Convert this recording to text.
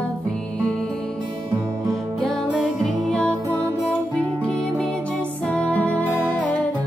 Vi. Que alegria quando ouvi que me disseram.